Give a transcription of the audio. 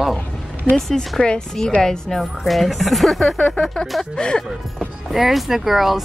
This is Chris. You guys know Chris. There's the girls.